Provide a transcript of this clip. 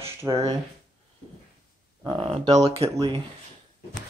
Very delicately.